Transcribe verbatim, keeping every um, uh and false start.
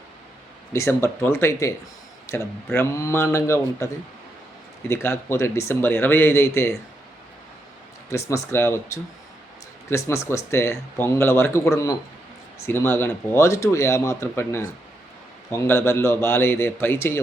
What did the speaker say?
December twelfth అయితే చాలా బ్రహ్మాండంగా ఉంటుంది. ఇది కాకపోతే డిసెంబర్ ఇరవై ఐదు అయితే క్రిస్మస్కి రావచ్చు. క్రిస్మస్కి వస్తే పొంగల్ వరకు కూడా ఉన్నాం. సినిమా కానీ పాజిటివ్ ఏమాత్రం పడినా పొంగల్ బరిలో బాలయ్యదే పై చెయ్యి.